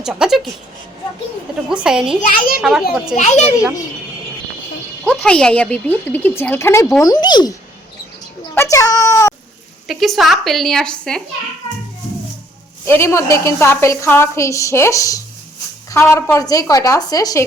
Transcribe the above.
জগাজগি একটু গুছাই নি, খাবার খাবার চেঞ্জ করে দিলাম। কোথায় আইয়া বিবি, তুমি কি জেলখানায় বন্দি? বাঁচাও। এটা কিছু আপেল নিয়ে আসছে, এরই মধ্যে কিন্তু আপেল খাওয়া খেয়ে শেষ। খাওয়ার পর যে কয়টা আছে সেই।